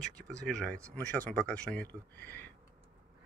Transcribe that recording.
Типа заряжается. Ну, сейчас он показывает, что у него тут.